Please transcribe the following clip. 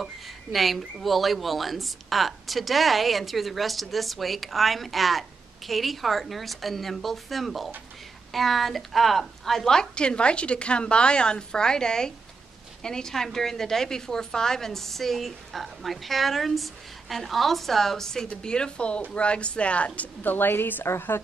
Named Woolly Woolens. Today and through the rest of this week, I'm at Katie Hartner's A Nimble Thimble. And I'd like to invite you to come by on Friday, anytime during the day before 5, and see my patterns and also see the beautiful rugs that the ladies are hooking.